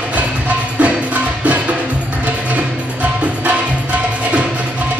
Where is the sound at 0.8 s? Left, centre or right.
Right.